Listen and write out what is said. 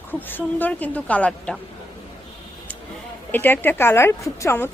খুব সুন্দর কিন্তু কালারটা, এটা একটা কালার খুব চমৎকার।